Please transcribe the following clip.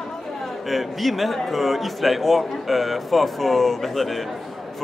Vi er med på IFLA i år for at få, hvad hedder det,